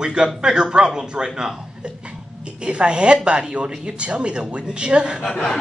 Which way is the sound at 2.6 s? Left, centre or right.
Right.